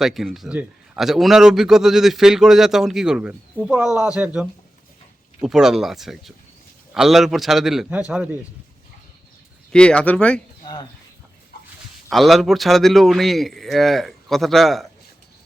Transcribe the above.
তাই কিনছেন। জি। আচ্ছা, ওনার অভিজ্ঞতা যদি ফেল করে যায় তখন কি করবেন? উপর আল্লাহ আছে একজন। উপর আল্লাহ আছে একজন, আল্লাহর উপর ছাড়া দিলেন? হ্যাঁ, ছাড়ে দিয়েছি। কি আতর ভাই, আল্লাহর উপর ছাড়া দিল উনি, কথাটা।